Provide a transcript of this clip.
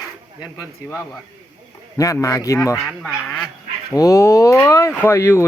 ยันเพิ่นสิว่า ย่านหมากินบ่ อาหารหมา โอ้ย ข้อยอยู่